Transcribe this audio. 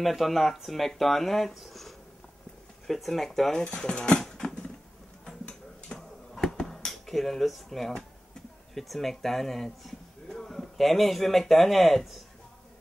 Wir danach zu McDonald's? Ich will zu McDonald's danach. Keine Lust mehr. Ich will zu McDonald's. Damien, ich will McDonald's.